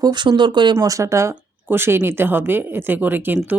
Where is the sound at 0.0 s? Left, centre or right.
Right.